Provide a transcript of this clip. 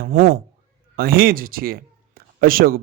હું અહીં જ છીએ. અશોક.